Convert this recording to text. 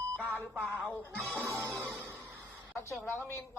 กล้าหรือเปล่า รับเชิญของเราก็มี